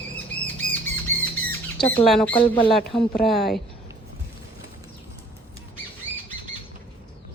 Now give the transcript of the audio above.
ચકલાનો કલબલાટ સંભળાય.